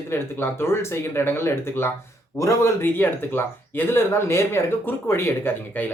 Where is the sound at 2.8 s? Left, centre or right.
Left.